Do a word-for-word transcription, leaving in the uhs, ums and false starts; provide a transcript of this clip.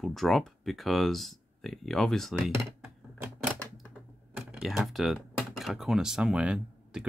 will drop because you obviously you have to cut corners somewhere.